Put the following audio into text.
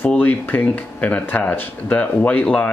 Fully pink and attached. That white line.